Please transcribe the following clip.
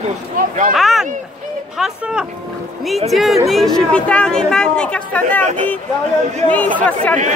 Anne, prends ça. Ni Dieu, ni Jupiter, ni Maître, ni Castaner, ni social.